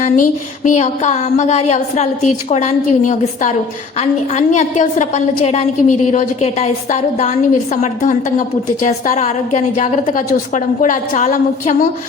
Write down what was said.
మీ యొక్క అమ్మగారి అవసరాలు తీర్చుకోవడానికి వినియోగిస్తారు. అన్ని అత్యవసర పనులు చేయడానికి మీరు ఈ రోజు కేటాయిస్తారు. దాన్ని మీరు సమర్థవంతంగా పూర్తి చేస్తారు. ఆరోగ్యాన్ని జాగ్రత్తగా చూసుకోవడం కూడా చాలా ముఖ్యము.